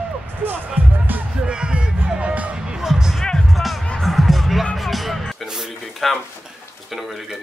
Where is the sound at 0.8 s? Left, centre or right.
Right.